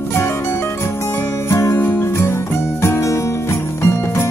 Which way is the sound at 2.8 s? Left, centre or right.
Left.